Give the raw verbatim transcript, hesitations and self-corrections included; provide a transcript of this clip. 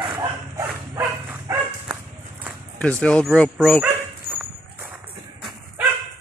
Because the old rope broke.